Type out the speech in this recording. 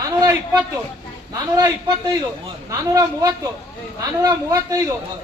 420, 425, 430, 435.